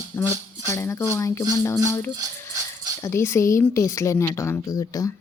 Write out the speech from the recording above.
നമ്മൾ കടയിൽ നിന്നൊക്കെ വാങ്ങിക്കുമ്പോൾ ഉണ്ടാകുന്ന ആ ഒരു അതേ സെയിം ടേസ്റ്റിൽ തന്നെ കേട്ടോ നമുക്ക് കിട്ടുക.